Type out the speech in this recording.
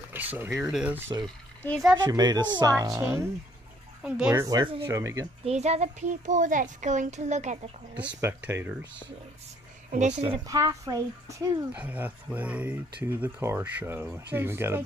So here it is. So these are the she made a people watching. And this where? Show me again. These are the people that's going to look at the cars. The spectators. Yes. And this is a pathway to the car show. She even got a